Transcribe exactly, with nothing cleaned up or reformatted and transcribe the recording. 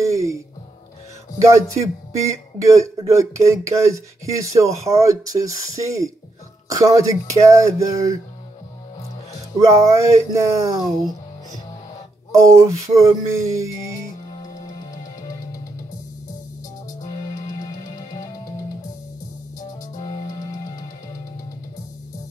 Got to be good looking 'cause he's so hard to see. Come together right now. Over me.